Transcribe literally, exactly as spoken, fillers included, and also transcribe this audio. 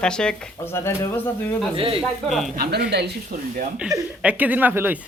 শেখ। আমরা ডায়ালিসিস করে দিলাম। এক কেজির মাফে লইছ।